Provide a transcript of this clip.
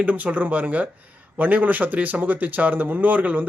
மீண்டும் சொல்றேன் பாருங்க, வன்னியகுல சத்திரிய சமூகத்தை சார்ந்த முன்னோர்கள் வந்து